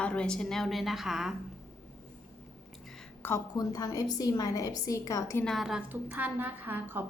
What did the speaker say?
รวย Channel ด้วยนะคะ ขอบคุณทั้ง FC ใหม่และ FC เก่าที่น่ารักทุกท่านนะคะขอบ